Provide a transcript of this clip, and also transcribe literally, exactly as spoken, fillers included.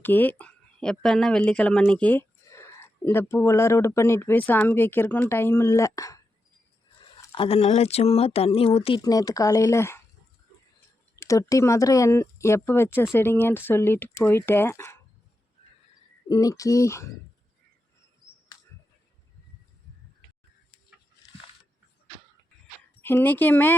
எப்போன்னா வெள்ளிக்கிழமை அன்றைக்கி இந்த பூவெல்லாம் அறுவடை பண்ணிட்டு போய் சாமிக்கு வைக்கிறதுக்கும் டைம் இல்லை. அதனால் சும்மா தண்ணி ஊற்றிட்டு நேற்று காலையில் தொட்டி மாத்திரம் என் எப்போ வச்ச செடிங்கன்னு சொல்லிட்டு போயிட்டேன். இன்றைக்கி இன்றைக்குமே.